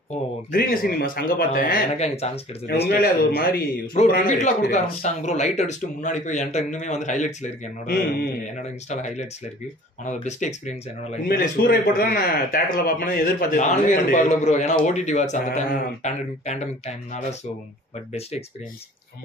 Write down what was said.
ஓ. Green cinemas அங்க பார்த்தேன். எனக்கு அங்க சான்ஸ் கிடைச்சது. எனக்கு உண்மையிலே அது ஒரு மாதிரி ப்ரோ. சூப்பரான டிக்கெட்லாம் கொடுக்க ஆரம்பிச்சிட்டாங்க ப்ரோ. லைட் அடிச்சுட்டு முன்னாடி போய் என்கிட்ட இன்னுமே வந்து ஹைலைட்ஸ்ல இருக்கு. என்னோட இன்ஸ்டால ஹைலைட்ஸ்ல இருக்கு. ஆனா அது பெஸ்ட் எக்ஸ்பீரியன்ஸ் என்னோட லைஃப். உண்மையிலே சூரரை போட்டு தான் நான் தேட்டர்ல பார்ப்பேன்னு எதிர்பார்த்தேன். நானுமே எதிர்பார்க்கல ப்ரோ. ஏன்னா ஓடிடி வாட்ச் அந்த time pandemic டைம்னால. So but best experience.